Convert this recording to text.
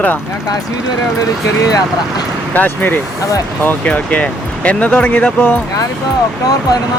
ഞാൻ കാശ്മീർ വരെയുള്ള ഒരു ചെറിയ യാത്ര. കാശ്മീർ. അതെ. ഓക്കെ. എന്ന് തുടങ്ങിയതപ്പോ? ഞാനിപ്പോ ഒക്ടോബർ 11-ാം.